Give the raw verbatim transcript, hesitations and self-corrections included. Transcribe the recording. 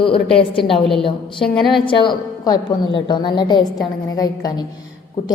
ഒരു ടേസ്റ്റ് ഉണ്ടാവില്ലല്ലോ. പക്ഷെ ഇങ്ങനെ വെച്ചാൽ കുഴപ്പമൊന്നുമില്ല കേട്ടോ, നല്ല ടേസ്റ്റാണ് ഇങ്ങനെ കഴിക്കാൻ. കുട്ടി.